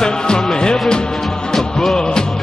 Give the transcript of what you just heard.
From heaven above.